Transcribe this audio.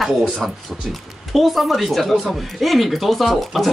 倒産、そっちに。倒産まで行っちゃった。倒産まで。エイミング倒産。そう。